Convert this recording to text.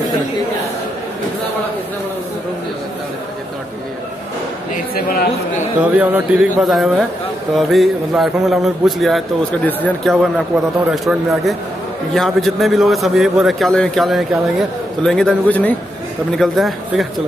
इतना बड़ा रूम नहीं होगा, इतना बड़ा जितना टीवी है। नहीं, इससे बड़ा। तो अभी हम लोग टीवी के पास आए हुए हैं। तो अभी मतलब आईफोन वाला हम लोग पूछ लिया है, तो उसका डिसीजन क्या हुआ मैं आपको बताता हूँ रेस्टोरेंट में आके। यहाँ पे जितने भी लोग हैं सब यही बोल रहे हैं क्या लेंगे क्या लेंगे क्या लेंगे, तो लेंगे तो अभी कुछ नहीं, तो अभी निकलते हैं, ठीक है चलो।